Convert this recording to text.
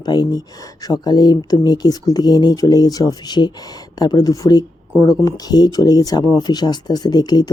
পাইনি। সকালে তো মেয়েকে স্কুল থেকে এনেই চলে গেছে অফিসে, তারপরে দুপুরে কোনো রকম খেয়ে চলে গেছে আবার অফিসে। আস্তে আস্তে দেখলেই তো।